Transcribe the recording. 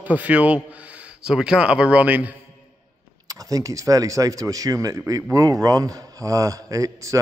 Of fuel, so we can't have a run in. I think it's fairly safe to assume it will run. It's